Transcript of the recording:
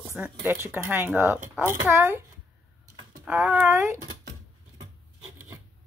That you can hang up. Okay. All right.